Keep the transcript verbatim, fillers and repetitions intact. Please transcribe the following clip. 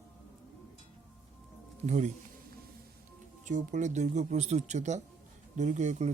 ধরি। চৌপলের দৈর্ঘ্য, প্রস্থ, উচ্চতা। দৈর্ঘ্য।